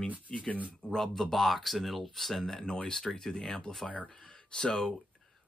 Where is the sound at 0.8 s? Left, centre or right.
Left.